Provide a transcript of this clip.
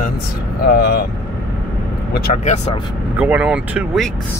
Which I guess I'm going on 2 weeks.